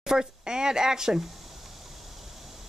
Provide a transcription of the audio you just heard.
First and action.